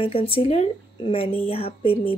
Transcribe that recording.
Concealer मैंने यहाँ पे।